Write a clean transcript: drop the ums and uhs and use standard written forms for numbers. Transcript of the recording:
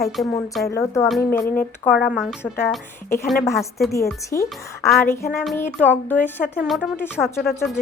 খাইতে মন চাইলো, তো আমি ম্যারিনেট করা মাংসটা এখানে ভাজতে দিয়েছি। আর এখানে আমি টক দইয়ের সাথে মোটামুটি সচরাচর যে